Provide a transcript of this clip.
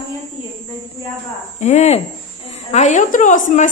Minha tia, que veio de Cuiabá. É. Aí eu trouxe, mas